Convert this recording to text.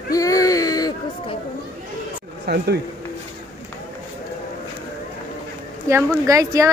Yeay, Santuy. Ya ampun guys, dia.